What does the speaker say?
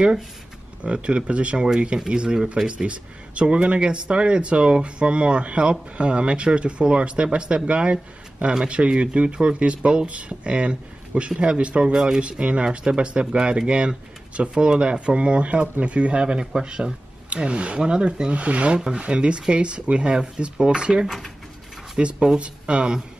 Here to the position where you can easily replace these. So we're gonna get started. So for more help, make sure to follow our step-by-step guide. Make sure you do torque these bolts, and we should have these torque values in our step-by-step guide again. So follow that for more help, and if you have any questions. And one other thing to note, in this case we have these bolts here. These bolts